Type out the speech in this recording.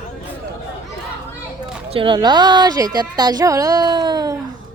Tseem los lom zem tas zog lawm.